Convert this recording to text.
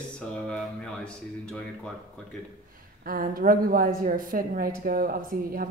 So yeah, he's enjoying it quite good. And rugby-wise, you're fit and ready to go. Obviously, you haven't.